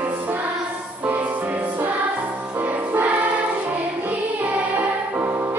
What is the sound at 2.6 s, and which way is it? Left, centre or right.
Music, right.